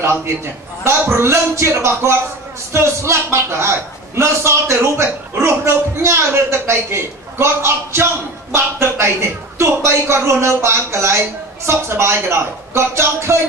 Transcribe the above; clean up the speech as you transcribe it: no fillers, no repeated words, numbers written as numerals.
ដងទៀតចឹង ដល់ព្រលឹងជាតិរបស់គាត់ស្ទើរស្លាប់បាត់ទៅហើយ នៅសល់តែរូបឯង រស់នៅផ្ញើលើទឹកដីគេ។ គាត់អត់ចង់បាត់ទឹកដីទេ ទោះបីគាត់រស់នៅបានកន្លែងសុខសប្បាយក៏ដោយ គាត់ចង់ឃើញ។